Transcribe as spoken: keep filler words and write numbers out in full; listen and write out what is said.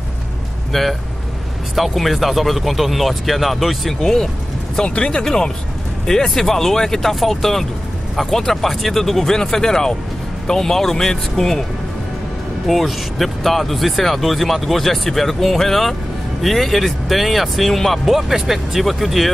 Né, está o começo das obras do Contorno Norte, que é na duzentos e cinquenta e um, são trinta quilômetros. Esse valor é que está faltando, a contrapartida do governo federal. Então, o Mauro Mendes com os deputados e senadores de Mato Grosso já estiveram com o Renan e eles têm assim uma boa perspectiva que o dinheiro